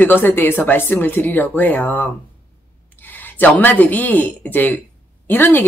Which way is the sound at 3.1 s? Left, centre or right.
Left.